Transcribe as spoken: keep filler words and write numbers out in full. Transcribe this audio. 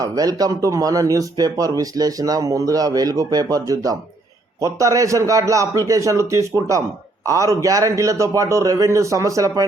Welcome to మన news paper విశ్లేషణ. ముందుగా వెలుగు పేపర్ చూద్దాం. కొత్త రేషన్ కార్డుల అప్లికేషన్లు తీసుకుంటాం. ఆరు గ్యారంటీలతో పాటు రెవెన్యూ సమస్యలపై.